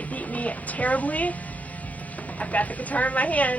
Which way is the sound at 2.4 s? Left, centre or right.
Left.